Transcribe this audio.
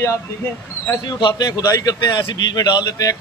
आप देखें, ऐसे ही उठाते हैं, खुदाई करते हैं, ऐसे बीज में डाल देते हैं।